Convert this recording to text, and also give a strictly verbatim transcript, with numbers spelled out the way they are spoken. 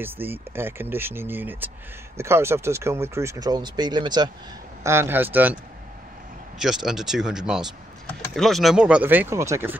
Is the air conditioning unit. The car itself does come with cruise control and speed limiter and has done just under two hundred miles. If you'd like to know more about the vehicle, I'll take it for